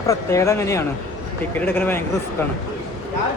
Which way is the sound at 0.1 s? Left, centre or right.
Centre.